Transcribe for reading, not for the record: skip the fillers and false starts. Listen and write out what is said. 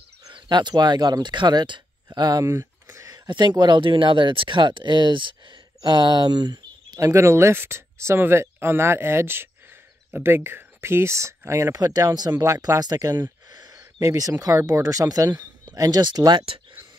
That's why I got him to cut it. I think what I'll do now that it's cut is I'm going to lift some of it on that edge, a big piece. I'm going to put down some black plastic and maybe some cardboard or something, and just let